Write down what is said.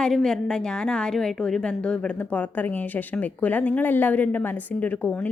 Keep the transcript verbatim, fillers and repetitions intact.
ആരും വരണ്ട, ഞാൻ ആരുമായിട്ട് ഒരു ബന്ധവും ഇവിടുന്ന് പുറത്തിറങ്ങിയതിന് ശേഷം വെക്കൂല. നിങ്ങളെല്ലാവരും എന്റെ മനസ്സിന്റെ ഒരു കോണിൽ.